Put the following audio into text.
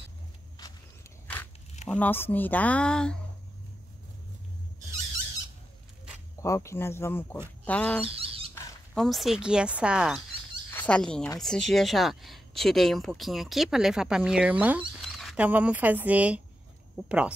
O nosso nirá. Qual que nós vamos cortar? Vamos seguir essa linha. Esses dias já tirei um pouquinho aqui pra levar pra minha irmã. Então, vamos fazer o próximo.